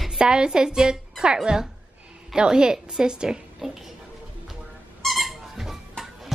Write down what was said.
Simon says do a cartwheel. Don't hit sister. Okay.